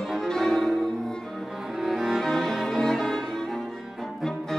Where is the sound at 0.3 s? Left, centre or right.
Centre.